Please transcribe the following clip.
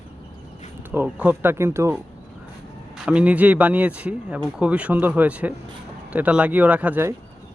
তো খোপটা কিন্তু আমি নিজেই বানিয়েছি এবং খুবই সুন্দর হয়েছে। তো এটা লাগিয়েও রাখা যায়।